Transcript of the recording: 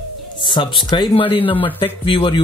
Subscribe ಮಾಡಿ ನಮ್ಮ tech viewer.